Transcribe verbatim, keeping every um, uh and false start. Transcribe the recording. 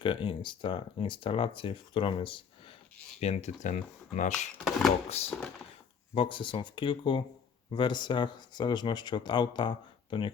Insta instalacji, w którą jest wpięty ten nasz box. Boxy są w kilku wersjach, w zależności od auta. Do